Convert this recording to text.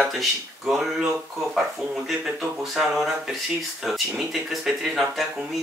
Și Go Loco, parfumul de pe topul Saint Laurent persistă. Ții minte că-ți petreci noaptea cu mine?